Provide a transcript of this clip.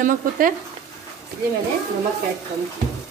नमक होता है, इसलिए मैंने नमक ऐड कम किया।